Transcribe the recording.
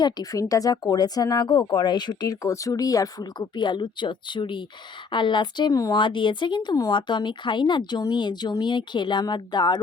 আর টিফিনটা যা করেছে না গো, কড়াইশুটির কচুরি আর ফুলকপি আলুর চচ্চড়ি, আর লাস্টে মোয়া দিয়েছে, কিন্তু মোয়া তো আমি খাই না, জমিয়ে জমিয়ে খেলাম আর দারুণ।